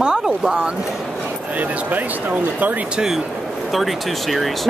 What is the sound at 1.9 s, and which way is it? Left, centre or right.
Speech, right.